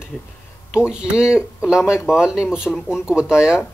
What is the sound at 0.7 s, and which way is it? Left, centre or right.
Speech, centre.